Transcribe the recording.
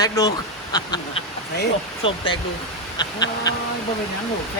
กดู ใส่ ส่งแตกดู โอ้ยบ่เป็นหยังลูกใส